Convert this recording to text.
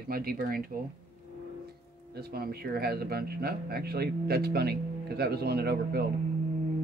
My deburring tool. This one I'm sure has a bunch. No, actually, that's funny, because that was the one that overfilled.